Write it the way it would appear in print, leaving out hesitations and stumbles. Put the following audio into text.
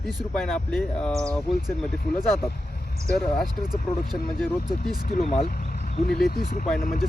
30 रुपयानं आपले होलसेलमध्ये फुलं जातात. तर ॲस्टरचं प्रोडक्शन म्हणजे रोजचं 30 किलो माल गुणिले 30 रुपयानं म्हणजे.